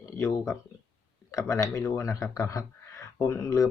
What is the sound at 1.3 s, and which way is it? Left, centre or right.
Speech, left.